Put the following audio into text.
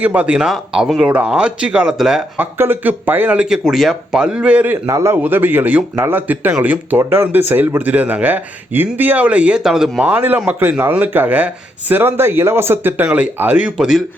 பார்த்தீங்கன்னா அவங்களோட ஆட்சி காலத்தில் மக்களுக்கு பயனளிக்கக்கூடிய பல்வேறு நல்ல உதவிகளையும் நல்ல திட்டங்களையும் தொடர்ந்து செயல்படுத்திட்டே இருந்தாங்க. இந்தியாவிலேயே தனது மாநில மக்களின் நலனுக்காக சிறந்த இலவச திட்டங்களை அறிவிப்பதில்